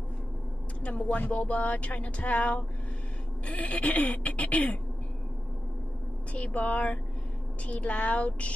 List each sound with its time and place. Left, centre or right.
0.8 s speech: left
6.3 s speech: left